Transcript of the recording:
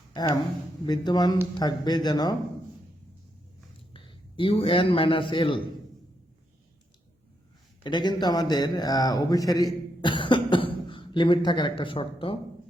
M বিদ্যমান থাকবে যেন UN minus L. এটা কিন্তু আমাদের অভিসারী লিমিট থাকার একটা শর্ত।